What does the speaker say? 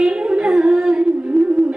ನಾನು.